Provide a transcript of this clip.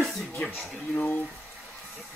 Give up, you know?